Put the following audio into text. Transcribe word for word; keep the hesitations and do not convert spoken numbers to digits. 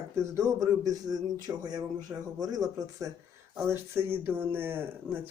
Без добрив, без нічого, я вам вже говорила про це. Але ж це відео не на цю.